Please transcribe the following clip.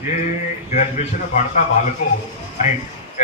જે ગ્રેજ્યુએશન ભણતા બાળકો અહીં.